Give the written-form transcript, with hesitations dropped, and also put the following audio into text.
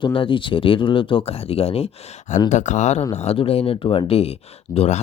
శరీరులతో కాదు కానీ అంధకారనాథుడైనటువంటి.